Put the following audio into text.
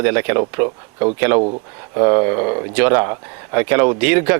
ಅದೆಲ್ಲ ಕೆಲವು ಜ್ವರ, ಕೆಲವು ದೀರ್ಘ.